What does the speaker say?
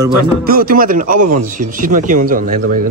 त्यो मात्रै होइन, अब भन्छु सिटमा के हुन्छ भन्दाखेरि तपाईँको।